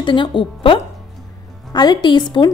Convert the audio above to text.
ഉപ്പ്, അര ടീസ്പൂൺ.